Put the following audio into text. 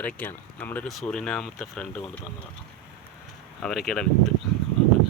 അവരൊക്കെയാണ് നമ്മുടെ ഒരു സുറിനാമത്തെ ഫ്രണ്ട് കൊണ്ട് തന്നതാണ് അവരൊക്കെയുടെ വിത്ത്. നമ്മളത്.